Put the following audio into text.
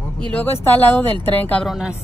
Y luego está al lado del tren, cabronas.